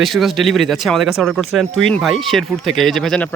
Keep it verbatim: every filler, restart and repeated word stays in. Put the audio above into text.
Delivery যাচ্ছে। আমাদের কাছে অর্ডার করছিলেন তুইন ভাই শেরপুর থেকে। এই যে ভাইজান আপনার।